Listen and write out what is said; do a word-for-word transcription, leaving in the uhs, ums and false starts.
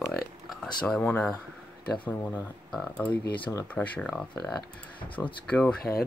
But, uh, so I wanna definitely wanna uh, alleviate some of the pressure off of that. So let's go ahead.